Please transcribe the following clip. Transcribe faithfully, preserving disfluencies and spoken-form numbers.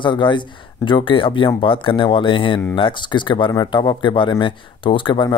साथ गाइस जो कि अभी हम बात करने वाले हैं नेक्स्ट किसके बारे में, टॉप अप के बारे में, तो उसके बारे में।